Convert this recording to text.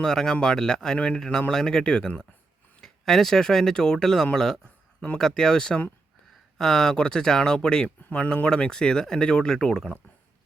ഇറങ്ങാൻ പാടില്ല. അതിന് വേണ്ടിയിട്ടാണ് നമ്മളങ്ങനെ കെട്ടി വെക്കുന്നത്. അതിന് ശേഷം അതിന്റെ ചുവട്ടിൽ നമുക്ക് അത്യാവശ്യം കുറച്ച് ചാണകപ്പൊടിയും മണ്ണും കൂടെ മിക്സ് ചെയ്ത് അതിന്റെ ചുവട്ടിലിട്ട് കൊടുക്കണം.